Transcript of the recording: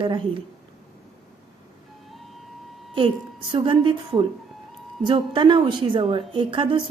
राहील. 1. सुगंधित फूल. झोपताना उशीजवळ एखादं.